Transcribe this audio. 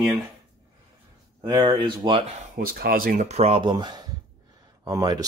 There is what was causing the problem on my